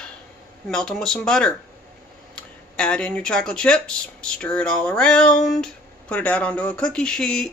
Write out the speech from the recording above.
Melt them with some butter. Add in your chocolate chips, stir it all around, put it out onto a cookie sheet.